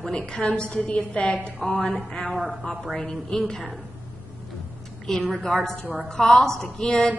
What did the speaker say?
When it comes to the effect on our operating income. In regards to our cost, again,